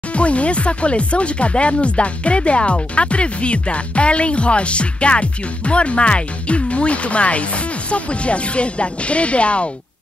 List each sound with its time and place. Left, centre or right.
0.1 s speech: left